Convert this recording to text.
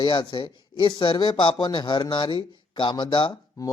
છે એ સર્વે પાપોને હરનારી કામદા.